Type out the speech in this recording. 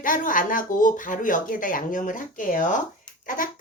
따로 안 하고 바로 여기에다 양념을 할게요. 따닥.